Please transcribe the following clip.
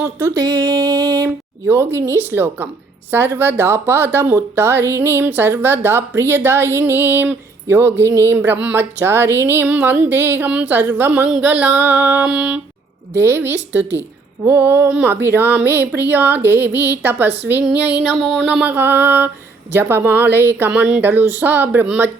ஸ்துதே. யோகினி ஸ்லோகம். சர்வதாபாதமுத்தாரிணீம் சர்வதா பிரியதாயினீம் யோகினீம் பிரம்மச்சாரிணீம் வந்தேகம் சர்வமங்களாம். தேவி ஸ்துதி. ஓம் அபிராமே பிரியா தேவி தபஸ்வின்யை நமோ நமஹ. ஜபமாலை கமண்டலு சா பிரம்ம.